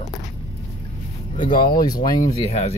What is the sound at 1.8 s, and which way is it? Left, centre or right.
Speech, centre.